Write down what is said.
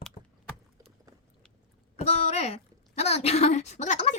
그거를 나는 먹으면 똥맛이.